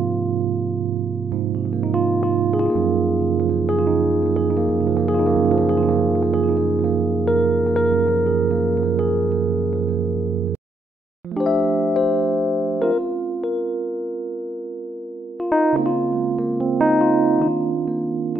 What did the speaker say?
(no speech)